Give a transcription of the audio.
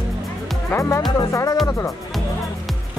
Ma'am ma'am, side आ जाओ ना थोड़ा।